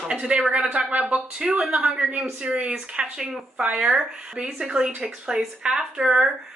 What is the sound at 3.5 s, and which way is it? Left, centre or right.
Speech, right.